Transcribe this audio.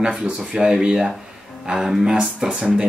Una filosofía de vida más trascendente.